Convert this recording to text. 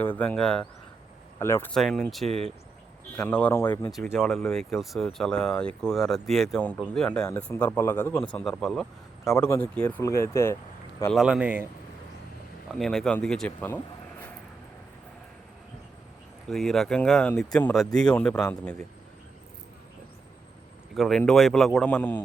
విధంగా left side నుంచి గన్నవరం వైపు నుంచి విజయవాడ వెళ్ళే వెహికల్స్ చాలా ఎక్కువగా రద్దీ అయితే ఉంటుంది. అంటే అన్ని సందర్భాల్లో కాదు, కొన్ని సందర్భాల్లో. కాబట్టి కొంచెం కేర్ఫుల్గా అయితే వెళ్ళాలని నేనైతే అందుకే చెప్పాను. ఈ రకంగా నిత్యం రద్దీగా ఉండే ప్రాంతం ఇది. ఇక్కడ రెండు వైపులా కూడా మనం.